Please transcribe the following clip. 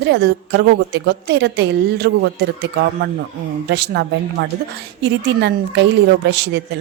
ಅದು ಕರ್ಗೋಗುತ್ತೆ. ಗೊತ್ತೇ ಇರುತ್ತೆ, ಎಲ್ರಿಗೂ ಗೊತ್ತಿರುತ್ತೆ ಕಾಮನ್ನು ಬ್ರಷ್ನ ಬೆಂಡ್ ಮಾಡೋದು. ಈ ರೀತಿ ನನ್ನ ಕೈಲಿರೋ ಬ್ರಷ್ ಇದೆ.